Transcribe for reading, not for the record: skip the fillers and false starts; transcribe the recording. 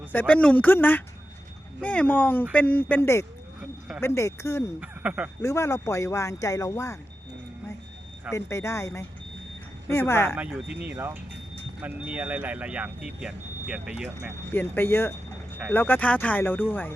แต่เป็นหนุ่มขึ้นนะ แม่มองเป็นเด็ก เป็นเด็กขึ้น หรือว่าเราปล่อยวางใจเราว่าง ไหม ครับ เป็นไปได้ไหม รู้สึก แม่ว่า มาอยู่ที่นี่แล้ว มันมีอะไรหลาย ๆ อย่างที่เปลี่ยนไปเยอะแม่ เปลี่ยนไปเยอะ ใช่ แล้วก็ท้าทายเราด้วย